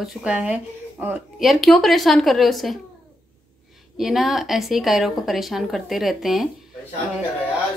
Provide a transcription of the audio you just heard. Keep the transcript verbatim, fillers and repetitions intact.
हो चुका है। और यार क्यों परेशान कर रहे हो उसे? ये ना ऐसे ही कायरो को परेशान करते रहते हैं। परेशान कर रहा है यार।